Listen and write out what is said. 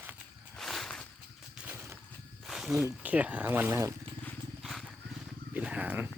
นี่แค่หางมันนะครับ เป็นหาง